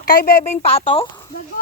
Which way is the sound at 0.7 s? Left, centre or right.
Left.